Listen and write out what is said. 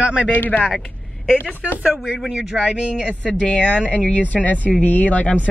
Got my baby back. It just feels so weird when you're driving a sedan and you're used to an SUV. Like, I'm so